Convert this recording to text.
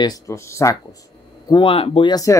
Estos sacos. Voy a hacer